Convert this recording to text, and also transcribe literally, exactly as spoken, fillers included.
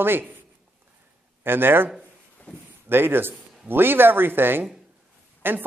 Me. And there, they just leave everything and